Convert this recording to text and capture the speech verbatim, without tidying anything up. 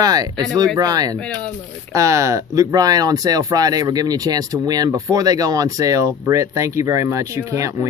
Right, it's Luke Bryan. I don't know where it's going. Uh, Luke Bryan on sale Friday. We're giving you a chance to win before they go on sale. Britt, thank you very much. You can't win.